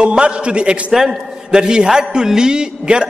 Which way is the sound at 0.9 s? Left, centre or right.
Centre.